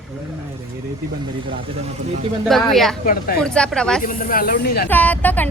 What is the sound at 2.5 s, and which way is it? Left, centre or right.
Speech, centre.